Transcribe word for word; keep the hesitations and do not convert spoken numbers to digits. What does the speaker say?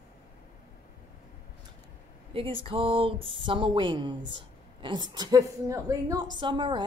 It is called Summer Wings, and it's definitely not summer.